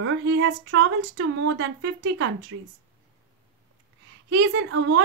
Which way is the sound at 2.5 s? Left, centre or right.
Right.